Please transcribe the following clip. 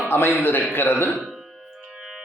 அமைந்திருக்கிறது.